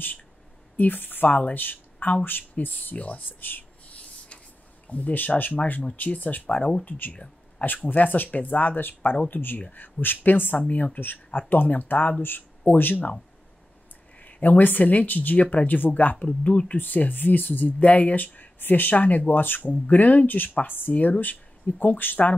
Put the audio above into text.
E falas auspiciosas. Vamos deixar as más notícias para outro dia. As conversas pesadas para outro dia. Os pensamentos atormentados, hoje não. É um excelente dia para divulgar produtos, serviços, ideias, fechar negócios com grandes parceiros e conquistar.